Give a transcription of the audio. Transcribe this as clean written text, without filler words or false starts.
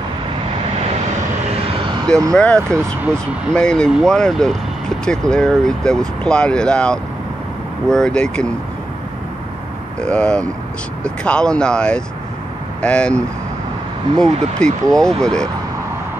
The Americas was mainly one of the particular areas that was plotted out where they can colonize and move the people over there.